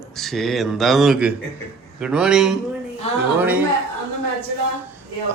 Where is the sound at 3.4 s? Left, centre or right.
Centre.